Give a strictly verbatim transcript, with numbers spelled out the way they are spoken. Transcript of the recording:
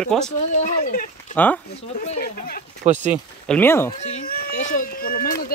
Cosa. Eso se deja vos. ¿Ah? Eso se puede dejar. Pues sí. ¿El miedo? Sí, eso por lo menos.